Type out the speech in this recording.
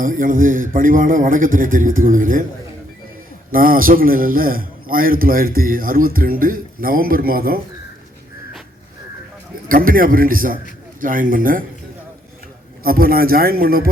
எனது பணிவான வணக்கத்தினை தெரிவித்துக் கொள்கிறேன். நான் அசோக் லேலண்டில் 1962 நவம்பர் மாதம் கம்பெனி அப்ரெண்டிஸாக ஜாயின் பண்ணேன். அப்போ நான் ஜாயின் பண்ணப்போ.